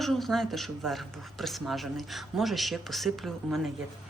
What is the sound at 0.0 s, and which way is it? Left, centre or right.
Speech, centre.